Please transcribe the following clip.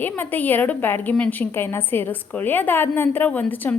ಮತ್ತು 2 ಬ್ಯಾಡಗಿ ಮೆಣಸಿನ್ಕಾಯಿನ ಸೇರಿಸ್ಕೊಳ್ಳಿ. ಅದಾದ ನಂತರ 1 ಚಮಚ.